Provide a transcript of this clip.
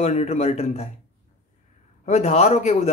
ન્યુટ્રલમાં return થાય. હવે ધારો કે.